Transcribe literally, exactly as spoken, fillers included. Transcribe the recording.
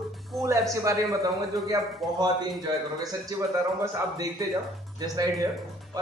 Cool apps के बारे में बताऊंगा जो कि आप बहुत ही इंजॉय करोगे। सच्ची बता रहा हूँ, बस आप देखते जाओ, just right here.